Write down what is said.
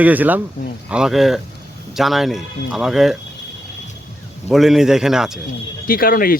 গিয়েছিলাম, আমাকে জানায়নি, আমাকে বলেনি যে এখানে আছে। কি কারণে?